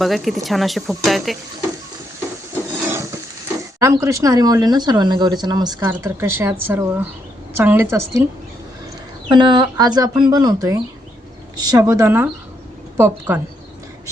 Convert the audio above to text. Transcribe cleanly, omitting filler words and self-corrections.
बघा किती छान असे फुगता येते. रामकृष्ण हरिमाऊलींना सर्वांना गौरीचा नमस्कार. तर कसे आहात सर्व? चांगलेच असतील. पण आज आपण बनवतोय साबुदाणा पॉपकॉर्न.